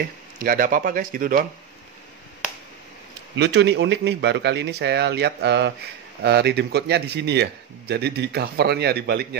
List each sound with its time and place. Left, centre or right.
0.4 s a man's voice: right
3.3 s a man's voice: right